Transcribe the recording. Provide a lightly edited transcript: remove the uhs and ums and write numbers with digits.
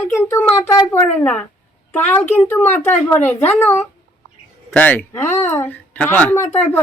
কিন্তু মাথায় পড়ে না, তাল কিন্তু মাথায় পড়ে, জানো? তাই? হ্যাঁ। ঠাকুমা? তাল মাথায় পড়ে।